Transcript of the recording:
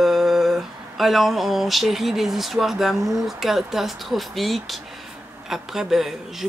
Elle enchérit des histoires d'amour catastrophiques. Après, ben, je